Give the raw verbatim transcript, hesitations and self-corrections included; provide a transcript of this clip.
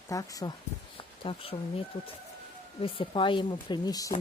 Так що, так що ми тут висипаємо приміщення.